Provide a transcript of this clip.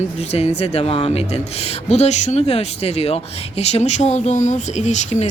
Düzeninize devam edin. Bu da şunu gösteriyor. Yaşamış olduğunuz ilişkimiz.